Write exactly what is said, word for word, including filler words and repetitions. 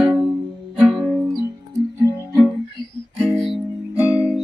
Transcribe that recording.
(no speech)